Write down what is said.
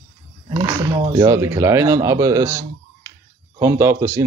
อันนี้ small. Ja, die kleinen, aber es kommt auf das.